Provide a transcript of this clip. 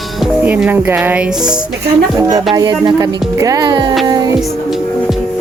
Yan lang, guys. Magbabayad na kami, guys.